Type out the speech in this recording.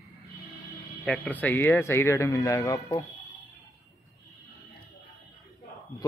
Tractor सही है, सही रेट में मिल जाएगा आपको।